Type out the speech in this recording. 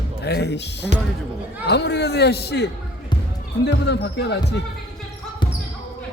에이씨. 건강해지고. 아무리 그래도 야 씨. 군대보단 밖에가 낫지.